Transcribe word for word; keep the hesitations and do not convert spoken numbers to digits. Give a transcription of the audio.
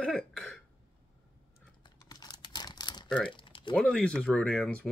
Heck? Alright, one of these is Rodan's.